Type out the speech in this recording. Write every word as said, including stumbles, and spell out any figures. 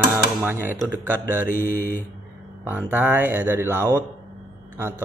Rumahnya itu dekat dari pantai, eh, dari laut atau.